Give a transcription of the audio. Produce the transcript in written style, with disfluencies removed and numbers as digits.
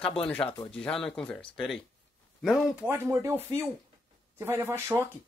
Acabando já, Todd. Já não conversa. Pera aí. Não pode morder o fio. Você vai levar choque.